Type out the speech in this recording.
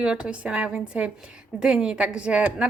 I oczywiście najwięcej dyni, także na